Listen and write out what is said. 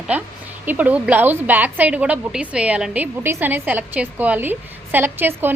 ఇప్పుడు blouse back side కూడా బుటీస్ వేయాలండి. బుటీస్ అనేది సెలెక్ట్ చేసుకోవాలి. సెలెక్ట్ చేసుకొని.